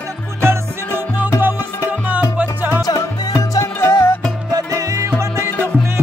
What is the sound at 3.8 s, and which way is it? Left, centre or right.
Music, left.